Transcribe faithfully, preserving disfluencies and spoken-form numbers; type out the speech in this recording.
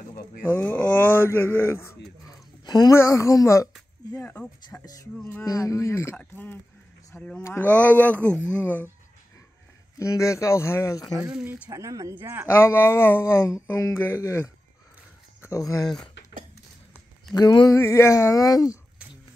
Oh, oh, kome akoma. Ia ok cha·sunga aro ia ka·tong salonga. Gawa kuma. Nge kau haya kan. Aro mi cha·na man·ja. Am am am am nge ke. Kau haya. Gimik ia hangan.